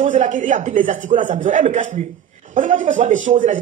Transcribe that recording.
Là, qui habite les asticots dans sa maison, elle ne me cache plus. Parce que quand tu fais souvent des choses là,